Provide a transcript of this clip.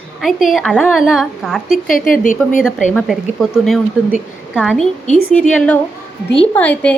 అయితే అలా అలా కార్తిక్ అయితే దీప మీద ప్రేమ పెరిగిపోతూనే ఉంటుంది. కానీ ఈ సీరియల్లో దీప అయితే